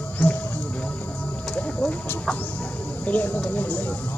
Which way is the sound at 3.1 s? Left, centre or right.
Left.